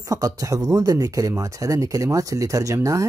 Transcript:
فقط تحفظون ذني الكلمات، هذني الكلمات اللي ترجمناها.